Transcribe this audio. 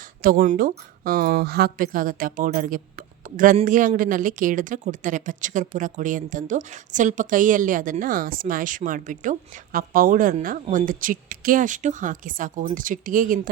ತೊಗೊಂಡು ಹಾಕಬೇಕಾಗತ್ತೆ ಆ ಪೌಡರ್ಗೆ. ಗ್ರಂಥಿಗೆ ಅಂಗಡಿನಲ್ಲಿ ಕೇಳಿದ್ರೆ ಕೊಡ್ತಾರೆ, ಪಚ್ಚಕರ್ಪೂರ ಕೊಡಿ ಅಂತಂದು. ಸ್ವಲ್ಪ ಕೈಯಲ್ಲಿ ಅದನ್ನು ಸ್ಮ್ಯಾಶ್ ಮಾಡಿಬಿಟ್ಟು ಆ ಪೌಡರ್ನ ಒಂದು ಚಿಟಿಕೆ ಅಷ್ಟು ಹಾಕಿ ಸಾಕು, ಒಂದು ಚಿಟಿಕೆಗಿಂತ.